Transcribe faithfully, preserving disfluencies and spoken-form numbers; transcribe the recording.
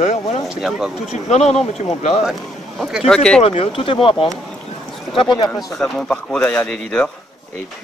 On vient Voilà, c'est tout, tout de pas beaucoup. suite. Non, non, non, mais tu montes là. Ouais. Ok. Ok. Tu fais pour le mieux, tout est bon à prendre. La première place. Un très bon parcours derrière les leaders. Et puis.